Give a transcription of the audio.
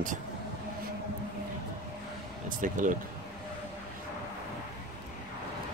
Let's take a look.